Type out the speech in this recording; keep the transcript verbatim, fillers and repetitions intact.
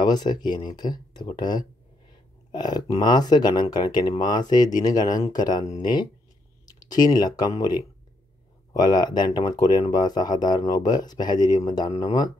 දවස කියන එක. එතකොට මාස ගණන් කරන කියන්නේ මාසයේ දින ගණන් කරන්නේ චීන ඉලක්කම් වලින්. ඔයාලා දැනටමත් කොරියානු භාෂාව හදාරන ඔබ පැහැදිලිවම දන්නවා.